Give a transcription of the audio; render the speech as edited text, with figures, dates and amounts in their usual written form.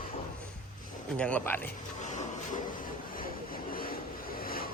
อิหยังละบาดนี่